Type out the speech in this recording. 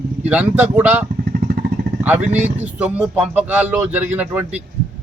ఇదంతా కూడా అవినీతి సొమ్ము పంపకాల్లో జరిగినటువంటి.